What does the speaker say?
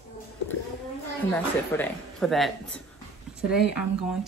And that's it for today. For that. Today I'm going